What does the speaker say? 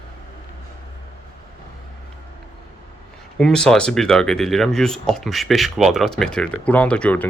Ümumi sahəsi bir daha qeyd edirəm 165 kvadrat metrdir. Buranı da gördüyünüz.